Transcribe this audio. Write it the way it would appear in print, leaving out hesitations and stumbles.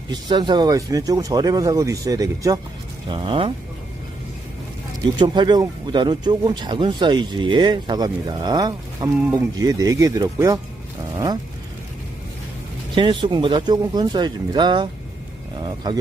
비싼 사과가 있으면 조금 저렴한 사과도 있어야 되겠죠? 자, 6,800원보다는 조금 작은 사이즈의 사과입니다. 한 봉지에 4개 들었고요. 자, 테니스공보다 조금 큰 사이즈입니다. 가격.